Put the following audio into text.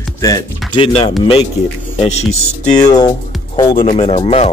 That did not make it, and she's still holding them in her mouth.